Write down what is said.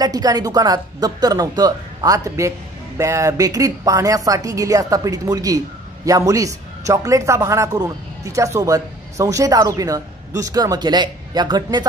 ठिकाणी दुकानात दप्तर नव्हतं. आत बेकरीत पाहण्यासाठी गेली असता पीडित मुलगी या मुलीस चॉकलेटचा बहाणा करून तिच्यासोबत संशयित आरोपीनं दुष्कर्म केलंय. या घटनेचा.